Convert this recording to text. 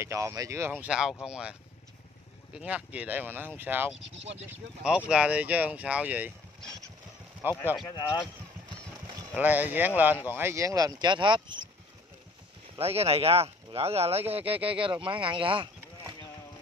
Trò mày chứ không sao không à. Cứ ngắt gì để mà nó không sao. Hốt ra đi chứ không sao gì. Hốt không. Le dán lên, còn ấy dán lên chết hết. Lấy cái này ra, gỡ ra lấy cái đồ máng ăn ra.